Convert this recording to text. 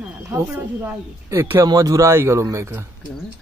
हाँ, पेड़वा झुराई गइल। एके अमवा झुराई गल ओमे के।